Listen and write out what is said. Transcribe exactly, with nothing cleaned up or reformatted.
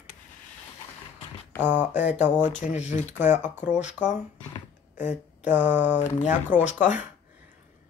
Это очень жидкая окрошка. Это не окрошка.